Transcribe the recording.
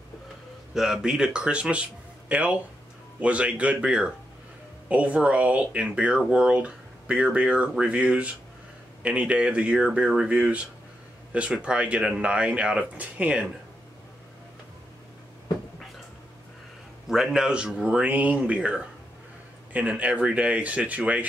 The Abita Christmas Ale was a good beer. Overall, in beer world, beer reviews, any day of the year beer reviews, this would probably get a 9 out of 10. Red Nose Reinbeer in an everyday situation.